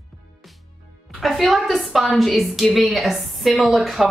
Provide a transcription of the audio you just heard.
I feel like the sponge is giving a similar